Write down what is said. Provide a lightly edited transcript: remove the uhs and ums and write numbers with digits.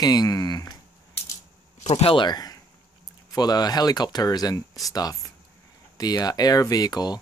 Propeller for the helicopters and stuff. The air vehicle.